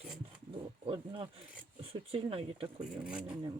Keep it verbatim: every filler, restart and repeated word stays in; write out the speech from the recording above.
Бо одно суцільної такої в мене немає.